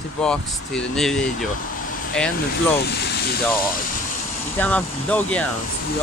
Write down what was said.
Tillbaks till en ny video. En vlogg idag. I denna vloggen ska jag